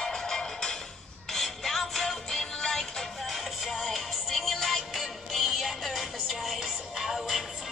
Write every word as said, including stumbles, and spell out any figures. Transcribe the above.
Now I'm floating like a butterfly, stinging like a bee. I earned my stripes. I went from.